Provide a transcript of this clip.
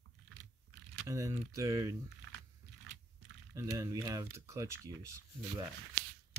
And then third, and then we have the clutch gears in the back.